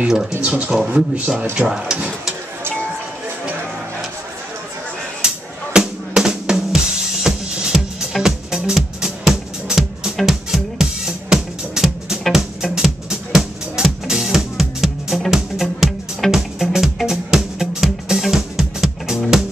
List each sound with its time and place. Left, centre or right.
0.4 s speech: right
1.7 s speech: centre
5.2 s drum: centre
10.1 s music: centre
12.7 s music: centre